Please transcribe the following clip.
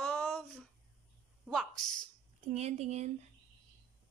Of wax. Tingin, tingin.